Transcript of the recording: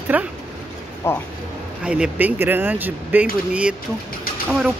Ó, aí ele é bem grande, bem bonito. É um